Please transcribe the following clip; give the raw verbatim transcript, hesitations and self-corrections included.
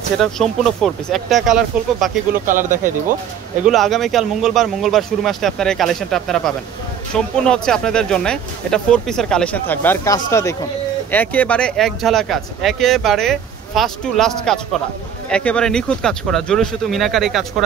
সেটা সম্পূর্ণ four piece. একটা কালার খুলবো, বাকিগুলো কালার দেখাই দিব। এগুলো আগামীকাল মঙ্গলবার, মঙ্গলবার শুরু মাসে আপনারা এই কালেকশনটা আপনারা পাবেন। সম্পূর্ণ হচ্ছে আপনাদের জন্য এটা ফোর পিসের কালেকশন থাকবে। আর কাজটা দেখুন, একেবারে এক ঝালা কাজ, একেবারে first to last কাজ করা, একেবারে নিখুঁত কাজ করা, জোরে সুতো মিনাকারি কাজ করা।